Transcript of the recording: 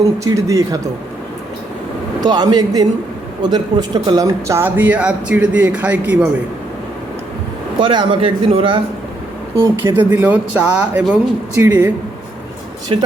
চিড় দিয়ে খেত। তো আমি একদিন ওদের প্রশ্ন করলাম, চা দিয়ে আর চিড়ে দিয়ে খায় কীভাবে? পরে আমাকে একদিন ওরা খেতে দিল চা এবং চিড়ে। সেটা।